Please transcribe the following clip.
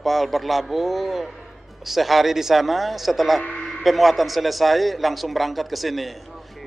Kapal berlabuh sehari di sana, setelah pemuatan selesai langsung berangkat ke sini.